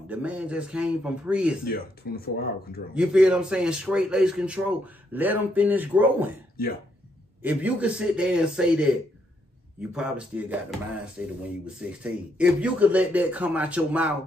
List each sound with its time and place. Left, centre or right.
0.1 s speech: centre
2.0 s speech: left
2.9 s speech: centre
7.4 s speech: centre